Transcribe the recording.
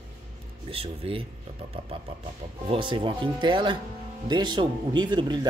Deixa eu ver. Vocês vão aqui em tela, deixa o nível do brilho da